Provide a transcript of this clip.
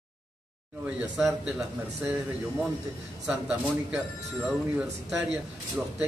Bellas Artes, Las Mercedes, Bellomonte, Santa Mónica, Ciudad Universitaria, Los